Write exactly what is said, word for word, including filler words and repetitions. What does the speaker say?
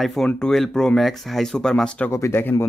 iPhone twelve Pro Max high super master copy দেখেন।